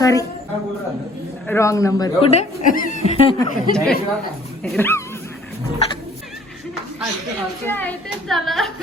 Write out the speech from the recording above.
Sorry, wrong number. कुठे? तेच झालं.